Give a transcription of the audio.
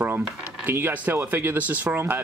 From. Can you guys tell what figure this is from? I